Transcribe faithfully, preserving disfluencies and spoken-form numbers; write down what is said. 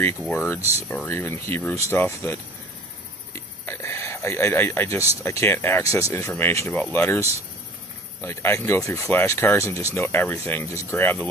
Greek words or even Hebrew stuff that I, I, I, I just I can't access information about letters. Like, I can go through flashcards and just know everything. Just grab the